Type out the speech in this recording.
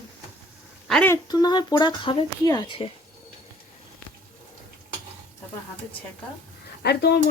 আরে একটু না হয় পোড়া খাবে, কি আছে? তারপর হাতে ছেঁকা। আরে তোমার।